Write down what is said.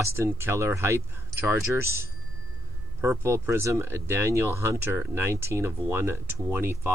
Austin Keller Hype, Chargers. Purple Prism, Danielle Hunter, 19 of 125.